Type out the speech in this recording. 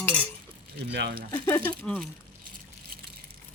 อิ่มแล้วนะ